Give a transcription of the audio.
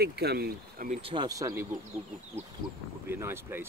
I think, I mean, turf certainly would be a nice place.